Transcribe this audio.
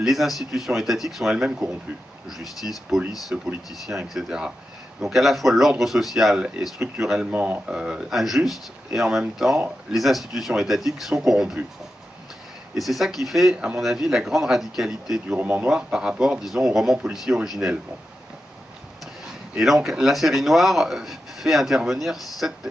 Les institutions étatiques sont elles-mêmes corrompues. Justice, police, politiciens, etc. Donc à la fois l'ordre social est structurellement injuste et en même temps les institutions étatiques sont corrompues. Et c'est ça qui fait, à mon avis, la grande radicalité du roman noir par rapport, disons, au roman policier originel. Bon. Et donc la série noire fait intervenir cet